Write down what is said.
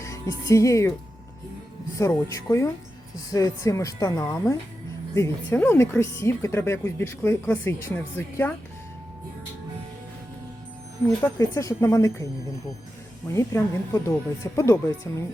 І з цією сорочкою, з цими штанами. Дивіться, ну не кросівки, треба якось більш класичне взуття. Ні, так і це ж от на манекені він був. Мені прям він подобається. Подобається мені.